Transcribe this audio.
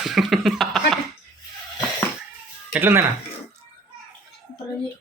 ఎట్లుందన్నా?